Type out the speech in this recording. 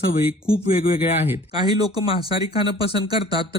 सवयी खूप वेगवेगळ्या आहेत. काही लोक मांसाहारी खाणं पसंत करतात, तर